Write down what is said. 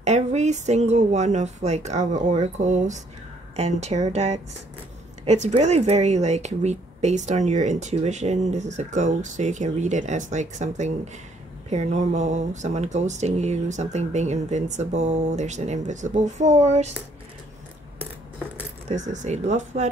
Every single one of like our oracles and tarot decks, it's really very like read based on your intuition. This is a ghost, so you can read it as like something paranormal, someone ghosting you, something being invincible, there's an invisible force. This is a love letter.